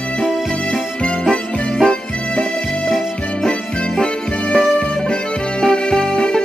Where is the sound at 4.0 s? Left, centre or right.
Left.